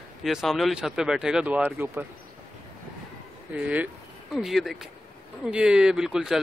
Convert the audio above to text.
ये सामने वाली छत पे बैठेगा दीवार के ऊपर। ये देखें, ये बिल्कुल चल।